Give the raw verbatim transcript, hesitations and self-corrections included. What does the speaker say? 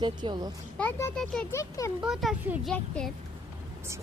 Bisiklet yolu. Ben de geçecektim, burada sürecektim.